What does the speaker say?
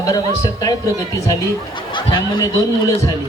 12 वर्षात काय प्रगती झाली? ह्या म्हणे दोन मुलं झाली.